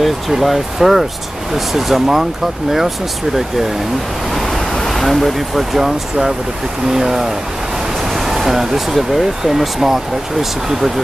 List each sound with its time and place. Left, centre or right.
0.4 s speech: centre
4.3 s waves: centre
4.8 s speech: centre